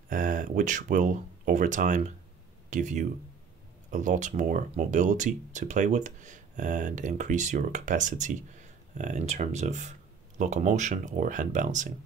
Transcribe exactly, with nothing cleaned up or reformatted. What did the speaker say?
uh, which will over time give you a lot more mobility to play with and increase your capacity uh, in terms of locomotion or hand balancing.